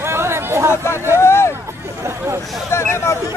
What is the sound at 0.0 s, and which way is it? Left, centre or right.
Chatter, right.